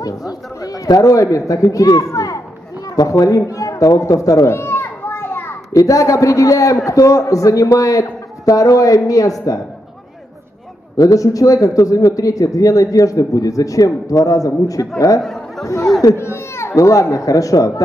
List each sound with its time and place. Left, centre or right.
0.0 s a man's voice: left
4.6 s children playing: left
5.7 s a man's voice: left
11.0 s a man's voice: left
15.2 s chatter: centre
15.6 s speech: left